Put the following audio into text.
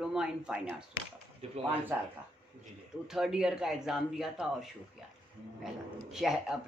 Diploma in fine arts होता था, 5 साल का। जी। तो थर्ड ईयर का एग्ज़ाम दिया था और शुरू किया था पहला शहर।